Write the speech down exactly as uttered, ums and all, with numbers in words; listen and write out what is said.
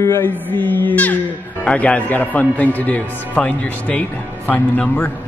I see you. All right, guys, got a fun thing to do. Find your state, find the number.